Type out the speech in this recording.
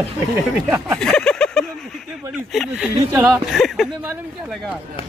बड़ी स्पीड में सीढ़ी चढ़ा, हमें मालूम क्या लगा।